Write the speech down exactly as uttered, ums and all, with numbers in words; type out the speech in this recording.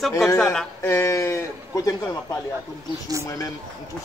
Comme ça là. Eh, côté m quand même parler à tout, toujours moi-même, toujours.